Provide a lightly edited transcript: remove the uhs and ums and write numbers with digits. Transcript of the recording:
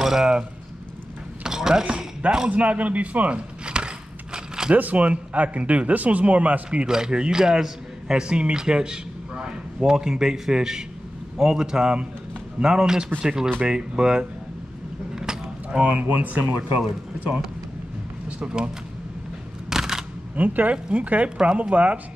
But that one's not gonna be fun. This one I can do. This one's more my speed right here. You guys have seen me catch walking baitfish all the time. Not on this particular bait, but on one similar color. It's on. It's still going. Okay, okay, primal vibes.